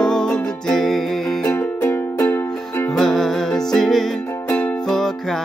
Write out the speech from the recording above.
The day? Was it for Christ?